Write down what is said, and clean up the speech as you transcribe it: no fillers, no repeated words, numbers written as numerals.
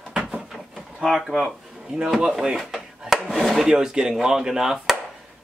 Talk about, you know what, wait, I think this video is getting long enough.